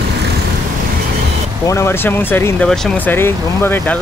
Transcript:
போன வருஷமும் சரி இந்த வருஷமும் சரி ரொம்பவே டல்.